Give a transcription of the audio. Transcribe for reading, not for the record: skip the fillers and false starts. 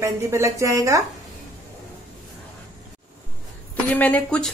मेहंदी में लग जाएगा। तो ये मैंने कुछ